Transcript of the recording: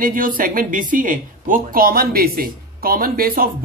जो segment BC है वो कॉमन बेस है, common base of.